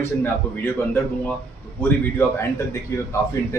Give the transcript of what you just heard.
मैं आपको वीडियो के अंदर दूंगा, तो पूरी वीडियो आप एंड तक देखिएगा, काफ़ी इंटरेस्टिंग।